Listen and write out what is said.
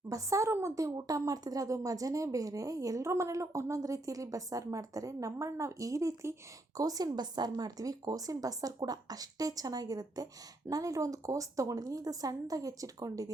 ಬಸ್ಸಾರು ಮುದ್ದೆ ಊಟ ಮಾಡ್ತಿದ್ರೆ ಅದು ಮಜಾನೇ ಬೇರೆ. ಎಲ್ಲರ ಮನೇಲೂ ಒಂದೊಂದು ರೀತಿಯಲ್ಲಿ ಬಸ್ಸಾರು ಮಾಡ್ತಾರೆ. ನಮ್ಮಲ್ಲಿ ನಾವು ಈ ರೀತಿ ಕೋಸಿನ ಬಸ್ಸಾರು ಮಾಡ್ತೀವಿ. ಕೋಸಿನ ಬಸ್ಸಾರು ಕೂಡ ಅಷ್ಟೇ ಚೆನ್ನಾಗಿರುತ್ತೆ. ನಾನಿಲ್ಲಿ ಒಂದು ಕೋಸು ತೊಗೊಂಡಿದ್ದೀನಿ, ಇದು ಸಣ್ಣದಾಗಿ ಹೆಚ್ಚಿಟ್ಕೊಂಡಿದ್ದೀನಿ.